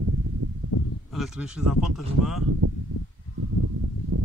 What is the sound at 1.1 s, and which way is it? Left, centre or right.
Speech, centre.